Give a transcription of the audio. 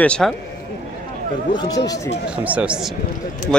شحال؟ كنقول 65. 65. الله.